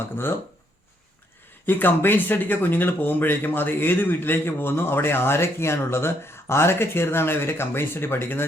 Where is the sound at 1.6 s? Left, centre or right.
Left.